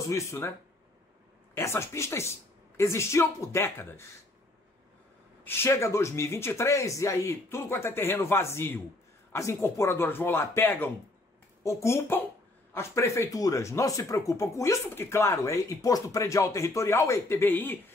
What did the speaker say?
Isso, né? Essas pistas existiam por décadas. Chega 2023 e aí tudo quanto é terreno vazio, as incorporadoras vão lá, pegam, ocupam. As prefeituras não se preocupam com isso, porque, claro, é imposto predial territorial, é ITBI.